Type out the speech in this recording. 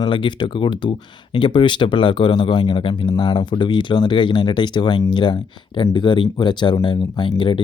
ഗിഫ്റ്റൊക്കെ കൊടുത്തു. എനിക്കെപ്പോഴും ഇഷ്ടം പിള്ളേർക്ക് ഓരോന്നൊക്കെ വാങ്ങി കൊടുക്കാൻ. പിന്നെ നാടൻ ഫുഡ് വീട്ടിൽ വന്നിട്ട് കഴിക്കുന്നതിന്റെ ടേസ്റ്റ് ഭയങ്കരമാണ്. രണ്ട് കറിയും ഒരു അച്ചാറും ഉണ്ടായിരുന്നു. ഭയങ്കരമായിട്ട്.